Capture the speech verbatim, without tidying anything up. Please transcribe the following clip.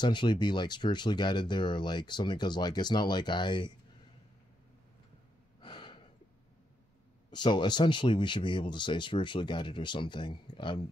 Essentially be like spiritually guided there or like something, because like it's not like I. So essentially we should be able to say spiritually guided or something. I'm.